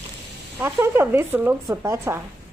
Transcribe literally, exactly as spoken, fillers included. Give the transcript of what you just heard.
I think this looks better.